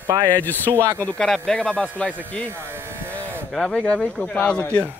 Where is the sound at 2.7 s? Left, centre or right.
Right.